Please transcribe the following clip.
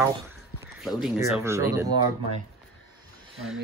Floating is overrated. Show the vlog my.